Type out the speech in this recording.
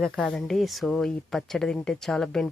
కాదండి. సో ఈ పచ్చడి తింటే చాలా.